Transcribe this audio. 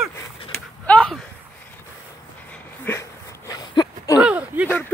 Oh! You got.